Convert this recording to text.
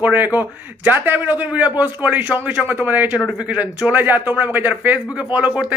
করে রেখো, যাতে আমি নতুন ভিডিও পোস্ট করলেই সঙ্গে সঙ্গে তোমাদের কাছে নোটিফিকেশন চলে যায়। তোমরা আমাকে যারা ফেসবুকে ফলো করতে